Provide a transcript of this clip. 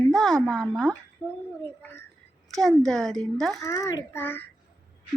ಮಾಮ ಚಂದದಿಂದ. ಆಡ್ಬಾ.